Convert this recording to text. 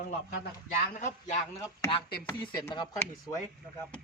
รอบคันนะครับยางนะครับยางนะครับยางเต็ม4เซนนะครับคันนี้สวยนะครับ